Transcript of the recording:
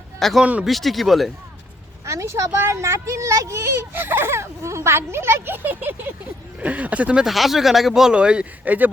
এখন বৃষ্টি কি বলে? আমি সবার নাতিন লাগি, বাগনি লাগি। আচ্ছা, তুমি তো হাসো কেন? আগে বলো, এই যে।